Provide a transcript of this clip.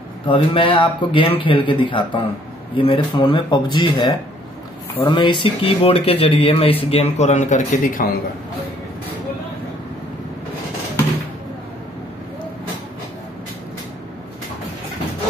तो अभी मैं आपको गेम खेल के दिखाता हूँ। ये मेरे फ़ोन में PUBG है और मैं इसी कीबोर्ड के ज़रिए मैं इस गेम को रन करके दिखाऊंगा।